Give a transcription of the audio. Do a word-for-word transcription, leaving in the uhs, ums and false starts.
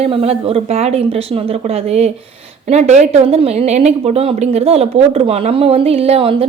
நம்ம மேலே ஒரு பேடு இம்ப்ரெஷன் வந்துடக்கூடாது. ஏன்னா டேட்டு வந்து நம்ம என்ன என்றைக்கு போட்டோம் அப்படிங்கிறது அதில் போட்டுருவான். நம்ம வந்து இல்லை வந்து.